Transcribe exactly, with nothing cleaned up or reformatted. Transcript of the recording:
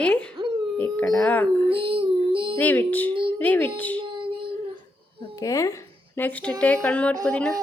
ఇక్కడ. Leave it, leave it. Okay, next take one more pudina.